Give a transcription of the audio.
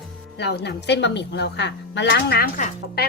เรานำเส้นบะหมี่ของเราค่ะ มาล้างน้ำค่ะเอาแป้ง